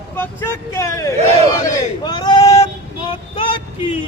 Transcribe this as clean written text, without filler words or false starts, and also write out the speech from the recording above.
ಪಕ್ಷಕ್ಕೆ, ಭಾರತ್ ಮಾತಾ ಕಿ.